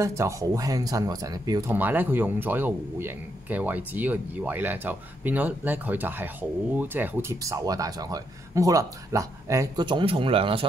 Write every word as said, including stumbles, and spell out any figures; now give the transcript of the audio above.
咧就好輕身喎，成隻錶，同埋咧佢用咗一個弧形嘅位置，呢個耳位咧就變咗咧佢就係好即係好貼手啊，戴上去。咁好啦，嗱誒個總重量啊，想。